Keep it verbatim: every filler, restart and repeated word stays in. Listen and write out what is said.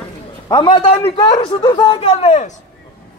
Άμα ήταν η κόρη σου, τι θα έκανες;